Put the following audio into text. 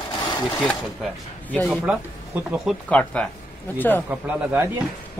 ये तेज चलता है, ये कपड़ा खुद ब खुद काटता है। ये जब कपड़ा लगा दिया।